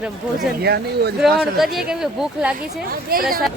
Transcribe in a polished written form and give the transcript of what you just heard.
ભોજન ગ્રહણ કરીએ, કેમ કે ભૂખ લાગી છે. પ્રસાદ.